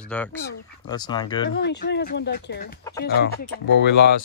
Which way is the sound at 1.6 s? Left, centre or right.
Left.